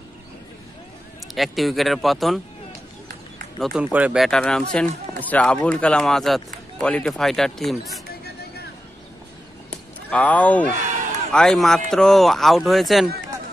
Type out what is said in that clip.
একটি উইকেটের পতন। নতুন করে ব্যাটার নামছেন mister Abul Kalam Azad, quality fighter teams. I মাত্র আউট হয়েছেন।